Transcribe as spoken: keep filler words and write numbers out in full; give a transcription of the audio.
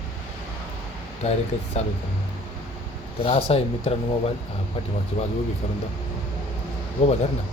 डायरेक्टच चालू करा. तर असा आहे मित्रांनो मोबाईल. हा पाठीमागची बाजू उभी करून द्या. उभा धर ना.